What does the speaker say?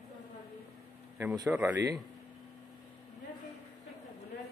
El Museo Ralí. Mirá qué espectacular.